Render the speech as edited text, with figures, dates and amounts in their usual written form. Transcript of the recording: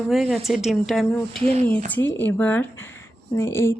হয়ে গেছে, ডিমটা আমি উঠিয়ে নিয়েছি। এবার এই